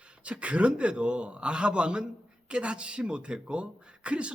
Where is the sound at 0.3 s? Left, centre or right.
Right.